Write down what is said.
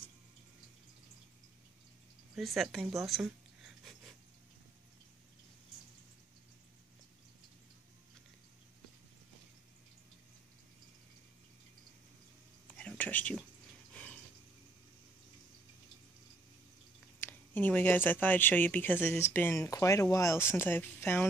What is that thing, Blossom? I don't trust you. Anyway, guys, I thought I'd show you because it has been quite a while since I've found